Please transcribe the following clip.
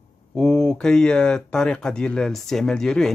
وكي الطريقة ديال الاستعمال ديالو.